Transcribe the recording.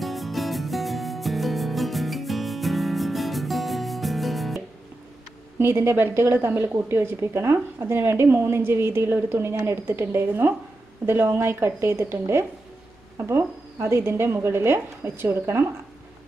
ഇനി ഇതിന്റെ ബെൽറ്റുകൾ തമ്മിൽ കൂട്ടി യോജിപ്പിക്കണം. അതിനുവേണ്ടി 3 ഇഞ്ച് വീതിയുള്ള ഒരു തുണി ഞാൻ എടുത്തിട്ടുണ്ടായിരുന്നു. അത് ലോങ്ങായി കട്ട് ചെയ്തിട്ടുണ്ട്. അപ്പോൾ അത് ഇതിന്റെ മുകളിൽ വെച്ച് കൊടുക്കണം.